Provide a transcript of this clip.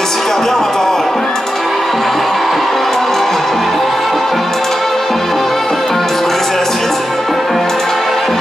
Super bien ma parole. Vous connaissez la suite?